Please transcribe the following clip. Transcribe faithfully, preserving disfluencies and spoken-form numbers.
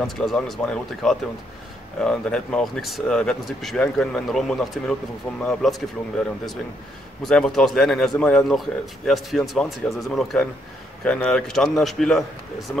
Ganz klar sagen, das war eine rote Karte und ja, dann hätten wir auch nichts, äh, wir hätten uns nicht beschweren können, wenn Romo nach zehn Minuten vom, vom Platz geflogen wäre. Und deswegen muss er einfach daraus lernen. Er ist immer ja noch erst vierundzwanzig, also ist immer noch kein, kein gestandener Spieler. Er ist immer